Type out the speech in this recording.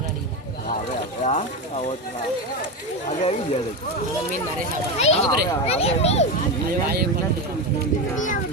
அடிக்குது. હવે હવે હા, அது மீன் நிறைய சாப்பிடுறாங்க. அங்கே பாரு. ஐயோ, ஐயோ.